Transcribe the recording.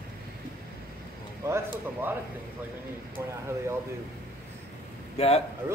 Well, that's with a lot of things. Like when you point out how they all do. That. I really.